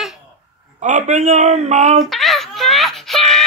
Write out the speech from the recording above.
Open your mouth.